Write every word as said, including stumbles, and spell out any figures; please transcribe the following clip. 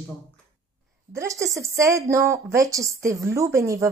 Дръжте се все едно вече сте влюбени в